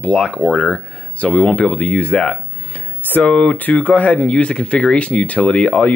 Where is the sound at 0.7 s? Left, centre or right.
Left.